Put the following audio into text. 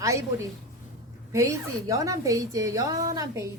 아이보리, 베이지, 연한 베이지, 연한 베이지.